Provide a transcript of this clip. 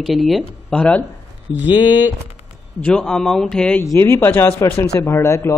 के लिए। बहरहाल ये जो अमाउंट है ये भी 50% से बढ़ रहा है।